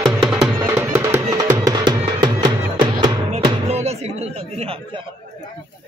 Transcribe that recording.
मैं लोग सिग्नल।